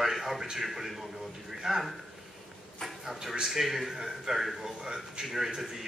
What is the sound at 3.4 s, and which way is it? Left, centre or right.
A man's voice, centre.